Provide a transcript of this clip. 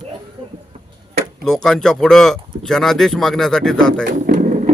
लोकांच्या पुढं जनादेश मागण्यासाठी जात आहेत.